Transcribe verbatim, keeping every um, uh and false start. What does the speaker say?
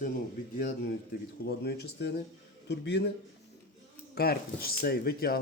Від'єднуєте від холодної частини турбіни. Картридж цей витягуєте.